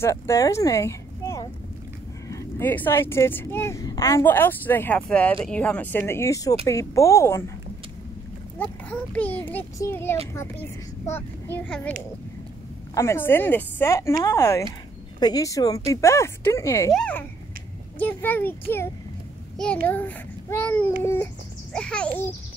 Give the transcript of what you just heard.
Up there, isn't he? Yeah. Are you excited? Yeah. And what else do they have there that you haven't seen, that you saw be born? The puppies, the cute little puppies, what you haven't. I haven't seen this set, no. But you saw them be birthed, didn't you? Yeah. You're very cute. You know, when Hattie.